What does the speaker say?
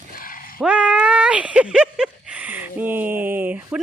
ว้าย นี่คุณ